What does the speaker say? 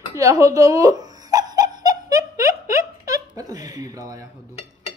Jahodovú. Preto si si vybrala jahodu.